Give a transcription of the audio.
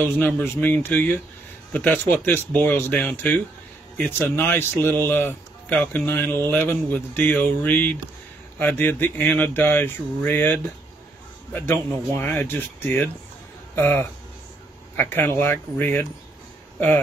Those numbers mean to you, but that's what this boils down to. It's a nice little Falcon 911 with DOReed. I did the anodized red. I don't know why, I just did. I kind of like red.